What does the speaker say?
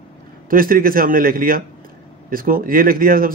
तो इस तरीके से हमने लिख लिया इसको, ये लिख लिया। सबसे।